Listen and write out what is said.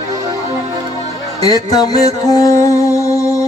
એ તમે.